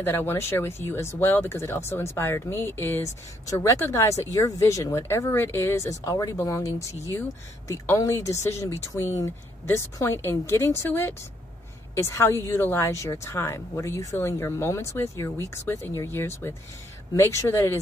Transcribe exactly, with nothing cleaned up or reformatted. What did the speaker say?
That I want to share with you as well, because it also inspired me, is to recognize that your vision, whatever it is, is already belonging to you. The only decision between this point and getting to it is how you utilize your time. What are you filling your moments with, your weeks with, and your years with? Make sure that it is